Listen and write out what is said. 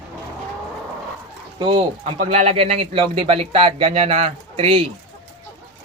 2. Ang paglalagay ng itlog, di baliktad. Ganyan na. 3.